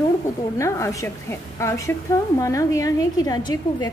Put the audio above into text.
को तोड़ना आवश्यक था। माना गया है कि राज्य को।